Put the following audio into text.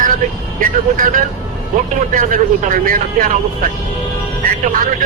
চেহারা দেখে বলতে পারবেন, বর্তমান চেহারা দেখে বলতে পারবেন মেয়েটার চেহারা অবস্থা কি। একটা মানুষের।